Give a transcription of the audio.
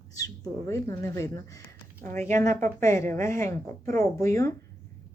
Щоб було видно, не видно. Але я на папері легенько пробую.